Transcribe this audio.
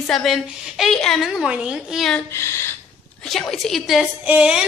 7 a.m. in the morning, and I can't wait to eat this in.